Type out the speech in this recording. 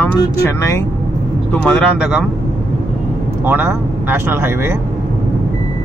Chennai to Madurantakam on a national highway.